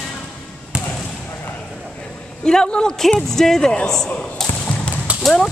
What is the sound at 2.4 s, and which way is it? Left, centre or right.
Speech, centre.